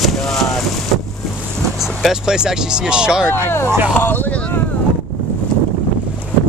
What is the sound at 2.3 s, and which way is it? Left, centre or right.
Speech, centre.